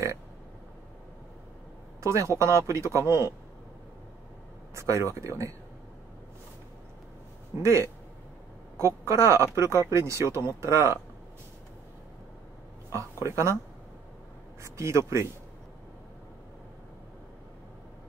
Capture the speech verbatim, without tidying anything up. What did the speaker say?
当然他のアプリとかも使えるわけだよね。で、こっから Apple CarPlay にしようと思ったら、あ、これかな、 Speedplay。